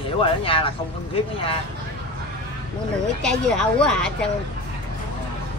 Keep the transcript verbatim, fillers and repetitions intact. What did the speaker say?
Hiểu rồi đó nha, là không thân thiết đó nha. Mua nửa trái dưa hấu hả trời.